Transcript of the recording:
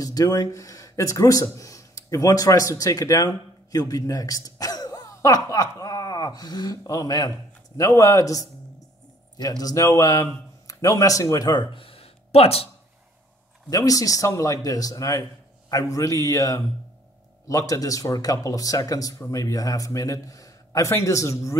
Doing. It's gruesome. If one tries to take it down, he'll be next. Oh man, no, there's no messing with her. But then we see something like this, and I really looked at this for a couple of seconds, for maybe a half a minute. I think this is